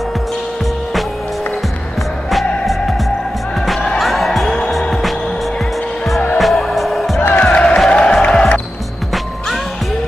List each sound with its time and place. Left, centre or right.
2.3 s music: centre
4.0 s music: centre
6.3 s music: centre
7.2 s music: left
7.5 s music: centre